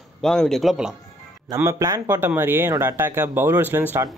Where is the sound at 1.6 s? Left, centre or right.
Right.